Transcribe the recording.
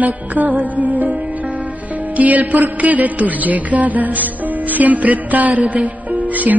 La calle y el porqué de tus llegadas, siempre tarde, siempre.